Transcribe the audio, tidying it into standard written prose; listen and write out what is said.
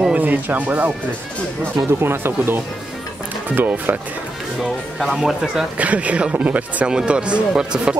Ziceam, bă, au crescut. Mă duc cu una sau cu două? Cu două, frate. Cu două. Ca la morți așa? Ca la morți, am întors. Forță, forță.